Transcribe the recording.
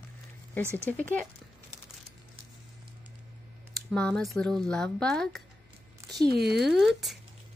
Their certificate. Mama's little love bug. Cute.